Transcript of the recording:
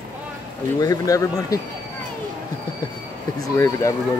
Are you waving to everybody? He's waving to everybody.